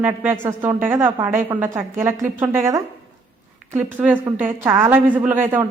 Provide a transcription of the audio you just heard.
Net bags వస్తూ ఉంటాయి కదా, అవి పాడేయకుండా చక్కగా ఇలా క్లిప్స్ ఉంటాయి కదా, క్లిప్స్ వేసుకుంటే చాలా విజిబుల్గా అయితే ఉంటుంది.